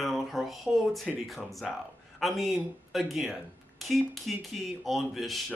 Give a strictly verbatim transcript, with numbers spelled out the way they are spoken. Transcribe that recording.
Her whole titty comes out. I mean, again, keep Kiki on this show.